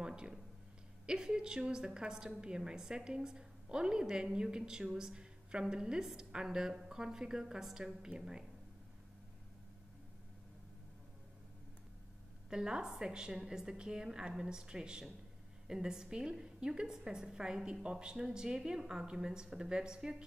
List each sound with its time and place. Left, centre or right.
0.0 s a sound: centre
1.0 s a woman's voice: centre
12.4 s a woman's voice: centre